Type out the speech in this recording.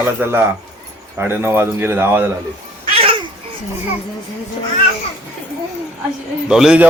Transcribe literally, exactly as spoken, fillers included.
चला चला, साडेनऊ वाजून गेले, दहा वाजायला आले. बाबले.